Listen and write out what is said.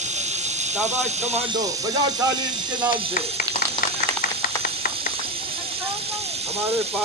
शाबाश कमांडो, बजाओ ताली इसके नाम से। हमारे।